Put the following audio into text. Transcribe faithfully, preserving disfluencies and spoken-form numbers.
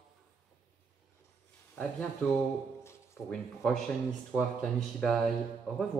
À bientôt pour une prochaine histoire Kamishibai. Au revoir.